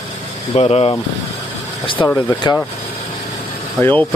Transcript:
But I started the car. I opened.